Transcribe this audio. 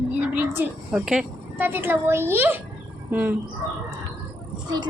ఇది bridge. Okay. తర్వాత ఇట్లా పోయి ఇట్లా.